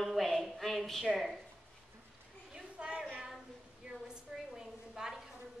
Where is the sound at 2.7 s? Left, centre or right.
Centre.